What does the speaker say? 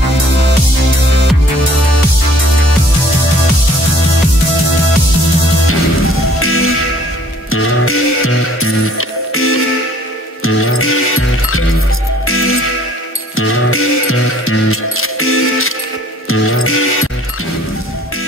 (no speech)